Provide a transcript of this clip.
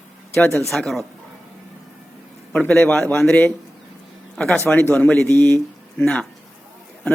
કેવા જલસા કરો. પણ પેલા વાંદરે આકાશવાણી ધ્યાનમાં લીધી ના. અને.